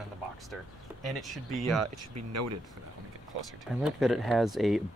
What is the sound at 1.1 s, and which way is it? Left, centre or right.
Speech, centre.